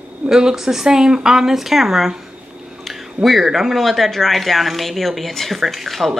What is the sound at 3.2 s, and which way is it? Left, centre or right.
Speech, centre.